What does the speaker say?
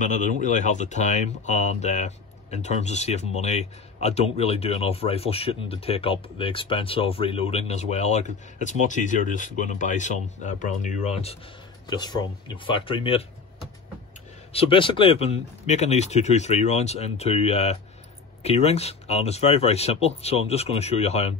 Minute, I don't really have the time, and in terms of saving money, I don't really do enough rifle shooting to take up the expense of reloading as well. It's much easier to just go in and buy some brand new rounds just from factory made. So basically I've been making these 223 rounds into key rings, and it's very, very simple. So I'm just going to show you how I'm